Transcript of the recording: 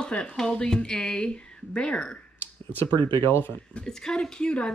Elephant holding a bear. It's a pretty big elephant. It's kind of cute. I